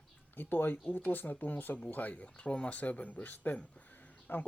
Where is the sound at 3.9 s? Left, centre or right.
Left.